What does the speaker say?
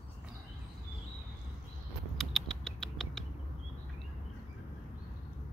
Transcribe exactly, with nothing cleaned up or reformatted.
(no speech)